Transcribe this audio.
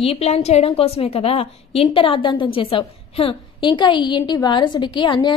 ఈ ప్లాన్ చేయడం కోసమే కదా ఇంత రాద్ధాంతం చేశావు. ఇంకా ఈ ఇంటి వారసుడికి అన్యాయం.